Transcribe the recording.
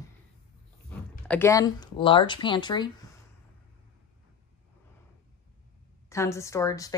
Again, large pantry, tons of storage space.